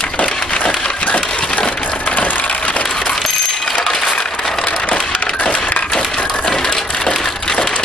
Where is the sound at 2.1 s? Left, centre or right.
Left.